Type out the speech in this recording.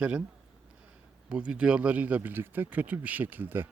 Bu videolarıyla birlikte kötü bir şekilde.